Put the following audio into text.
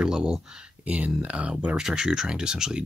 Level in whatever structure you're trying to essentially